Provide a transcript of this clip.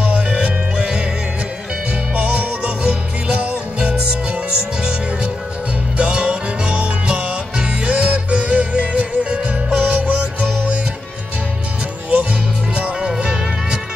Hawaiian way. All the hukilau nets go swishing down in old Laie Bay. Oh, we're going to a hukilau.